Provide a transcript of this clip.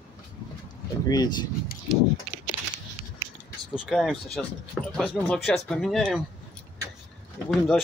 Как видите, спускаемся. Сейчас возьмем запчасть, поменяем и будем дальше.